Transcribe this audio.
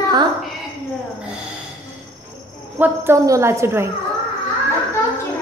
Huh? What don't you like to drink?